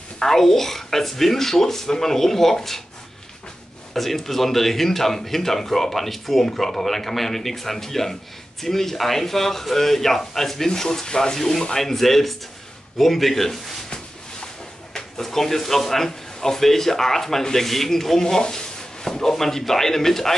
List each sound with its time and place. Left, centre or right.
0.2 s a man's voice: centre
3.9 s a man's voice: centre; by 11.3 s left
11.3 s a man's voice: centre
15.2 s a man's voice: centre